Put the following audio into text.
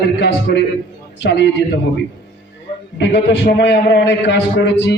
কাজ করে চালিয়ে যেতে হবে। বিগত সময়ে আমরা অনেক কাজ করেছি।